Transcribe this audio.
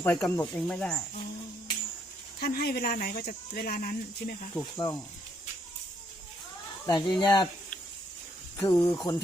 ไปกำหนดเองไม่ได้ อ๋อ ท่านให้เวลาไหนก็จะเวลานั้นใช่ไหมคะ ถูกต้อง แต่ทีเนี้ย คือคน